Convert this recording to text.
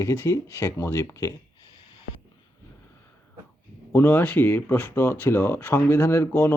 দেখেছি শেখ মুজিবকে। ৭৯ প্রশ্ন ছিল, সংবিধানের কোন